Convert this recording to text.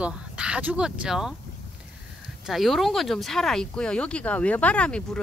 다 죽었죠. 자, 요런 건 좀 살아 있고요. 여기가 외바람이 불어.